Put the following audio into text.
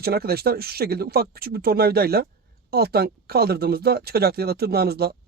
İçin arkadaşlar, şu şekilde ufak küçük bir tornavidayla alttan kaldırdığımızda çıkacaktır ya da tırnağınızla.